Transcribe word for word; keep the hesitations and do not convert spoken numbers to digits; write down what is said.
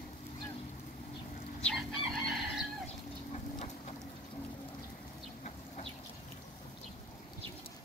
(no speech)